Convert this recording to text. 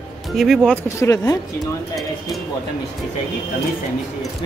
ये भी बहुत खूबसूरत है। चिनॉन का आएगा, इसकी भी बॉटम स्टिच आएगी, कमीज सेमी स्टिच।